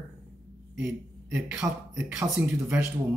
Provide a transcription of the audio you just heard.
It cuts into the vegetable.